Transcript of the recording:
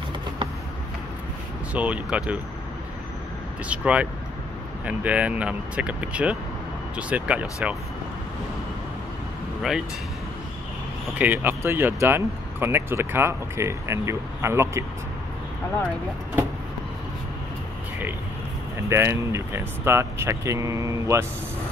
So you got to describe and then take a picture to safeguard yourself. Right. Okay, after you're done, connect to the car, okay, and you unlock it. Unlock already. Okay, and then you can start checking what's